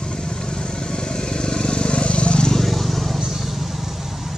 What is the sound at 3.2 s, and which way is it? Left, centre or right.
Vehicle, centre.